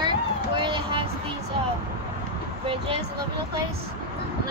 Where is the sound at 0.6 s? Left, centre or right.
Centre.